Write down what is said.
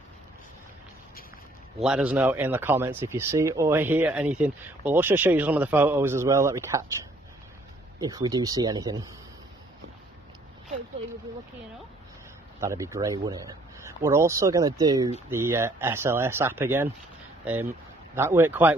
Let us know in the comments if you see or hear anything. We'll also show you some of the photos as well that we catch if we do see anything. Hopefully we'll be lucky enough. That'd be great, wouldn't it? We're also going to do the SLS app again. That worked quite